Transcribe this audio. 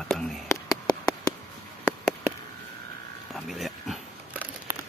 Matang nih. Ambil ya.